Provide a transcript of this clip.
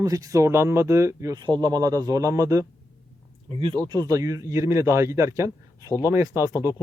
Hiç zorlanmadı, sollamalarda zorlanmadı. 130'da 120 ile daha giderken sollama esnasında.